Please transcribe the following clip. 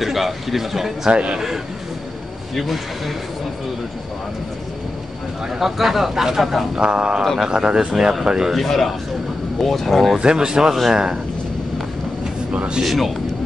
るか聞いてみましょう。はい。 일본 축구 선수들 중에서 아는 ああ、中田ですね、やっぱり。 이하라. 오, おー、全部してますね。素晴らしい。西野。